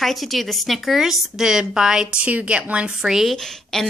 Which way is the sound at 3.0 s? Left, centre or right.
Centre.